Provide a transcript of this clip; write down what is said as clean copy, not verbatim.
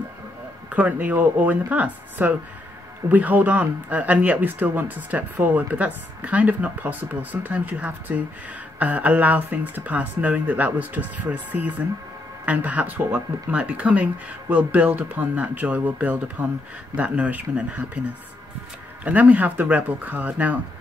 currently or in the past. So we hold on, and yet we still want to step forward, but that's kind of not possible. Sometimes you have to allow things to pass, knowing that that was just for a season, and perhaps what might be coming will build upon that joy, will build upon that nourishment and happiness. And then we have the Rebel card. Now,